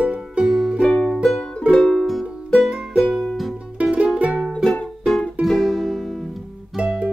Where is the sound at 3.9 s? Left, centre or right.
Right.